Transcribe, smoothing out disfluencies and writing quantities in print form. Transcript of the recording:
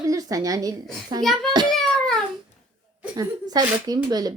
Bilirsen yani sen Yapabiliyorum. Heh, say bakayım böyle.